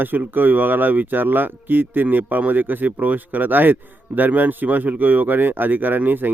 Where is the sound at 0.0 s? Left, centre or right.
Right.